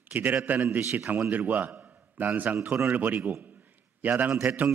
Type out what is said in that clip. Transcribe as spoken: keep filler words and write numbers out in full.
기다렸다는 듯이 당원들과 난상 토론을 벌이고 야당은 대통령.